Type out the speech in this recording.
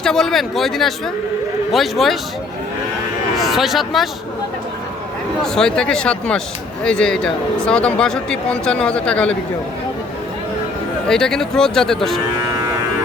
বলবেন কয়দিন আসবে? বয়স বয়স 6-7 মাস, 6 থেকে 7 মাস। এই যে এটা চাওয়া দাম 62, 55,000 টাকা হলে বিক্রি হবে। এইটা কিন্তু ক্রোধ জাতের দর্শক।